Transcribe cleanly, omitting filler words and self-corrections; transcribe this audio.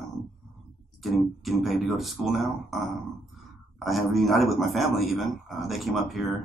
Getting paid to go to school now. I have reunited with my family even. They came up here.